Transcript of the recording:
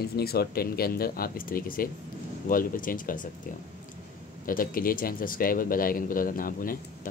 Infinix Hot 10 के अंदर आप इस तरीके से वॉलपेपर चेंज कर सकते हो। तब तक के लिए चैनल सब्सक्राइब और बेल आइकन को दबाना ना भूलें।